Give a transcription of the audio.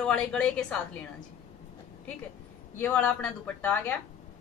वाले गले के साथ लेना जी, ठीक है। ये वाला अपना दुपट्टा आ गया।